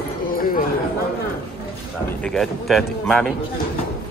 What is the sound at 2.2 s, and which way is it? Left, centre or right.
A man's voice, centre.